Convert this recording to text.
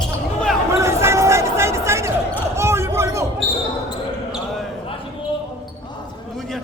사이드 사이드 사이드 사이드. 일부러 일부러.